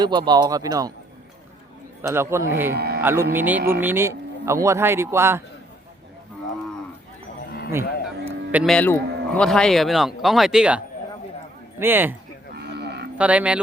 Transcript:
เบาๆครับพี่น้อง สำหรับคนที่รุ่นมินิรุ่นมินิเอางัวไทยดีกว่า นี่ เป็นแม่ลูกงัวไทยครับพี่น้องของหอยติ๊กอ่ะ นี่ เท่าไดแม่